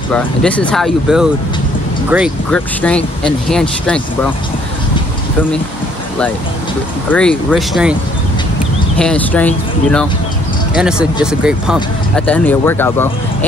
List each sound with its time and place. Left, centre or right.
0.1 s speech: centre
7.1 s speech: centre
8.9 s speech: centre